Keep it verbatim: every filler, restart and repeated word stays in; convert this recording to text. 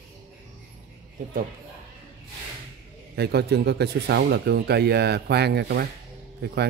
Tiếp tục. Đây có chân có cây số sáu là cây, cây khoan nha các bác. Cây khoan.